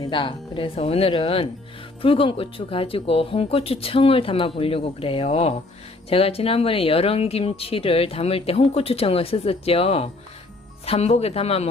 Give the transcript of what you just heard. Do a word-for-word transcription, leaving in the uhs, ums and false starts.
그래서 오늘은 붉은 고추 가지고 홍고추청을 담아 보려고 그래요. 제가 지난번에 여름김치를 담을 때 홍고추청을 썼었죠. 삼복에 담아.